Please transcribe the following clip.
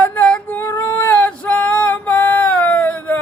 ગુરુ એ.